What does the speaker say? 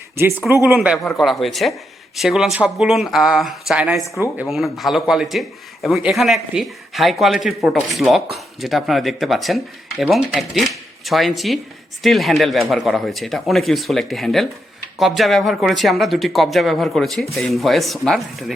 যে স্ক্রুগুলো ব্যবহার করা হয়েছে সেগুলো সবগুলো চায়না স্ক্রু এবং অনেক ভালো কোয়ালিটির। এবং এখানে একটি হাই কোয়ালিটির প্রোটক্স লক যেটা আপনারা দেখতে পাচ্ছেন, এবং একটি 6 ইঞ্চি স্টিল হ্যান্ডেল ব্যবহার করা হয়েছে। এটা অনেক ইউজফুল একটি হ্যান্ডেল। কবজা ব্যবহার করেছি আমরা, দুটি কবজা ব্যবহার করেছি। এটা ইনভয়েস ওনার, এটা।